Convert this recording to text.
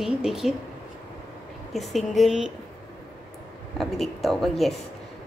देखिए ये सिंगल अभी दिखता होगा, यस।